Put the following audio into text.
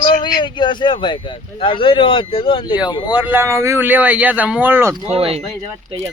વયો ગયો છે ભાઈ કાક. આ જોઈ રહ્યો હોત તે જો અંદર ગયો. મોરલાનો વ્યૂ લેવા ગયા તા, મોરલો જ ખોવાઈ.